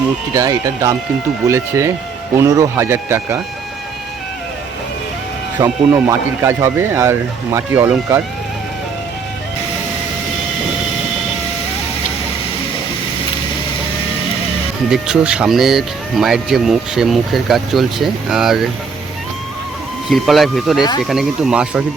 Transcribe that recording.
মূর্তিটা, এটার দাম কিন্তু বলেছে 15,000 টাকা। সম্পূর্ণ মাটির কাজ হবে আর মাটির অলংকার। দেখছো সামনে মায়ের যে মুখ, সে মুখের কাজ চলছে। আর খিলপালার ভেতরে সেখানে কিন্তু মা সরস্বতী।